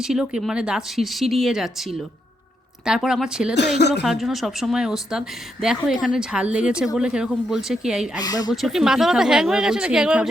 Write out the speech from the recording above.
ছিল, মানে দাঁত শিরশিরিয়ে যাচ্ছিল। তারপর আমার ছেলে তো এগুলো খাওয়ার জন্য সবসময় ওস্তাদ। দেখো এখানে ঝাল লেগেছে বলে কিরকম বলছে কি, একবার বলছে মাথা হ্যাং হয়ে গেছে নাকি, একবার।